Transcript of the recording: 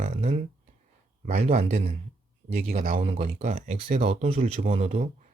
말도 안 되는 얘기가 나오는 거니까 x에다 어떤 수를 집어넣어도.